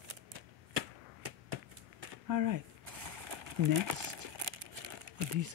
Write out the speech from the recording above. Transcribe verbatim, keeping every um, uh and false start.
All right, next, these.